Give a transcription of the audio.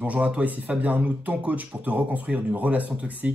Bonjour à toi, ici Fabien Arnoux, ton coach pour te reconstruire d'une relation toxique.